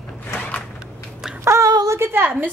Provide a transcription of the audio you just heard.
Oh, look at that.